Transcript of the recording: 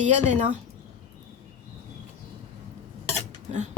เยอะเลยเนาะ